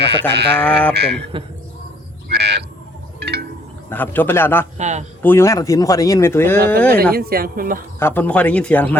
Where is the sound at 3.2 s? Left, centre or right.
Right.